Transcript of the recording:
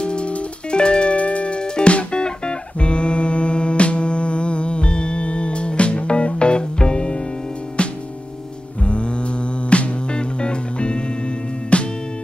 (no speech)